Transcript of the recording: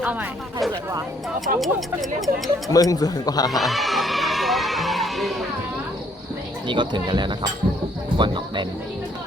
เอาใหม่ใครสวยกว่า มึงสวยกว่า นี่ก็ถึงกันแล้วนะครับควนหนอกแดน